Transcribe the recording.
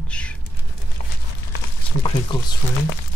Some crinkles for you.